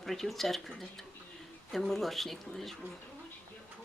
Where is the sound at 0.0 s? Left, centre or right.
Centre.